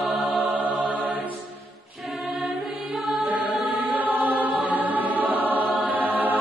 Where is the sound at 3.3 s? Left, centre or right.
Right.